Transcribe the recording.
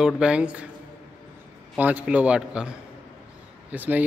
Load bank 5 kilowatt का, इसमें।